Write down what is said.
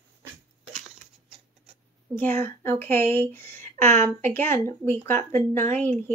Yeah, okay. Again, we've got the 9